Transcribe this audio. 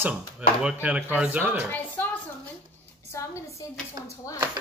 Awesome. And what kind of cards are there? I saw something, so I'm going to save this one to last.